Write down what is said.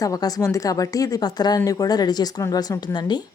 అవకాశం ఉంది కాబట్టి ఇది పత్రాలన్నీ కూడా రెడీ చేసుకుని ఉండవలసి ఉంటుందండి.